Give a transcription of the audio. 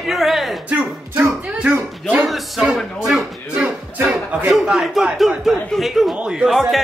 Your head. 2, 2, 2, Y'all are so annoying, dude. 2, 2. Okay, 5, 5, 5, 5. I hate all you. Okay,